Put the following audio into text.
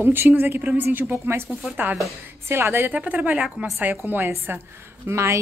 Pontinhos aqui pra eu me sentir um pouco mais confortável. Sei lá, daria até pra trabalhar com uma saia como essa.